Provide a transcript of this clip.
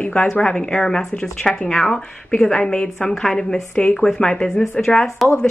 You guys were having error messages checking out because I made some kind of mistake with my business address. All of the